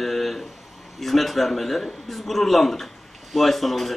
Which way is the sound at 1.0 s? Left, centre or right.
Centre.